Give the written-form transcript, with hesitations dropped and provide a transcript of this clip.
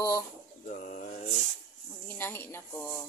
Day. Maghinahi na ko.